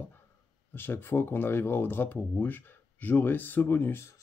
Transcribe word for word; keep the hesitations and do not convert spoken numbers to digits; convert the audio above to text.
À chaque fois qu'on arrivera au drapeau rouge, j'aurai ce bonus.